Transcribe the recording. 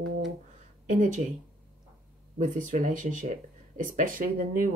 energy with this relationship, especially the new